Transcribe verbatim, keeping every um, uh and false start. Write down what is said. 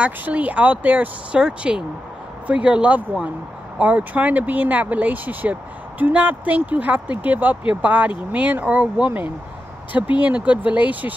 Actually out there searching for your loved one or trying to be in that relationship, do not think you have to give up your body, man or woman, to be in a good relationship.